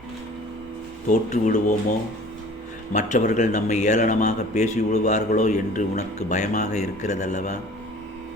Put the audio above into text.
தோற்று விடுவோமோ, மற்றவர்கள் நம்மை ஏளனமாக பேசிவிடுவார்களோ என்று உனக்கு பயமாக இருக்கிறதல்லவா?